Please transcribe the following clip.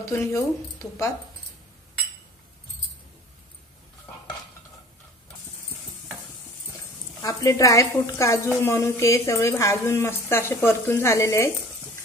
परतून घेऊ तुपात. आपले ड्रायफ्रूट, काजू, मनुके सगळे भाजून मस्त असे परतून झालेले आहेत.